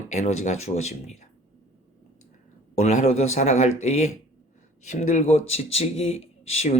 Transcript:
에너지가 주어집니다. 오늘 하루도 살아갈 때에 힘들고 지치기 쉬운